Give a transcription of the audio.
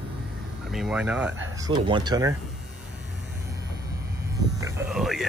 I mean, why not? It's a little one-tonner. Oh yeah.